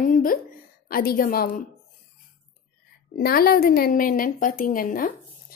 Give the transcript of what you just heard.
அன்பு அதிகமாகும். நாலாவது நன்மை என்னன்னு பார்த்தீங்கன்னா,